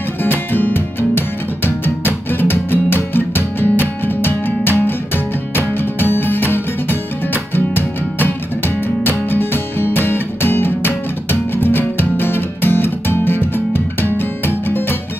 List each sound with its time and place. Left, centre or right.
0.2 s music: left